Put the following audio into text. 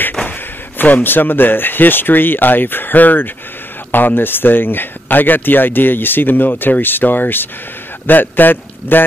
From some of the history I've heard on this thing, I got the idea. You see the military stars? That.